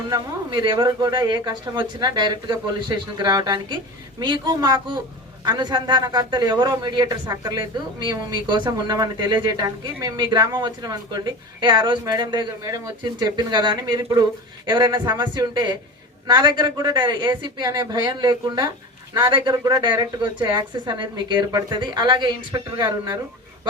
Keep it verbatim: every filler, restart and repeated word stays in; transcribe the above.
ఉన్నాము. మీరు ఎవరు కూడా ఏ కష్టం వచ్చినా డైరెక్ట్గా పోలీస్ స్టేషన్కి రావడానికి మీకు మాకు అనుసంధానకర్తలు ఎవరో మీడియేటర్స్ అక్కర్లేదు. మేము మీకోసం ఉన్నామని తెలియజేయడానికి మేము మీ గ్రామం వచ్చినాం అనుకోండి, ఏ ఆ రోజు మేడం దగ్గర మేడం వచ్చింది చెప్పింది కదా అని మీరు ఇప్పుడు ఎవరైనా సమస్య ఉంటే నా దగ్గరకు కూడా డైరెక్ట్ ఏసీపీ అనే భయం లేకుండా నా దగ్గర కూడా డైరెక్ట్గా వచ్చే యాక్సెస్ అనేది మీకు ఏర్పడుతుంది. అలాగే ఇన్స్పెక్టర్ గారు ఉన్నారు.